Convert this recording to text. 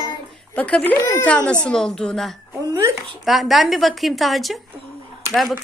Bakabilir miyim Taha nasıl olduğuna? Olmuyor ki. Ben bir bakayım Taha'cığım. Ver bakayım.